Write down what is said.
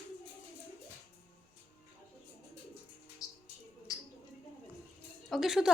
ওকে শুধু।